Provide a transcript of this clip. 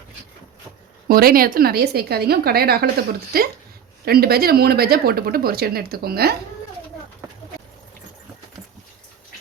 ஒரே நேரத்தில் நிறைய சேர்க்காதீங்க. கடையோட அகலத்தை பொறுத்துட்டு 2 பேஜ் இல்லை 3 பேஜாக போட்டு போட்டு பொரிச்சு எடுத்துக்கோங்க.